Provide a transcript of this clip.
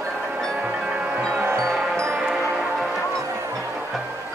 (no speech)